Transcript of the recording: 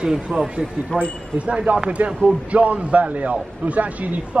In 1263, it's named after a gentleman called John Balliol, who was actually the